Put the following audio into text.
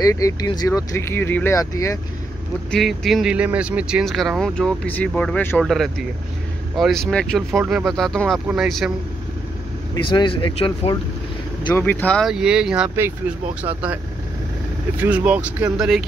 81803 की रिले आती है, वो तीन रिले मैं इसमें चेंज कर रहा हूँ जो पीसीबी बोर्ड में शोल्डर रहती है। और इसमें एक्चुअल फॉल्ट मैं बताता हूँ आपको ना, इसमें एक्चुअल फॉल्ट जो भी था, ये यहाँ पे एक फ्यूज़ बॉक्स आता है। फ्यूज़ बॉक्स के अंदर एक